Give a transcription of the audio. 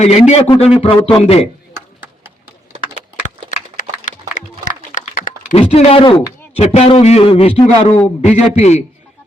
NDA కూటమి ప్రభుత్వందే. విష్ణు గారు చెప్పారు, విష్ణు గారు బీజేపీ.